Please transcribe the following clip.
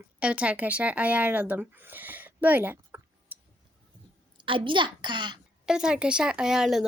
Evet arkadaşlar, ayarladım. Böyle. Ay, bir dakika. Evet arkadaşlar, ayarladım.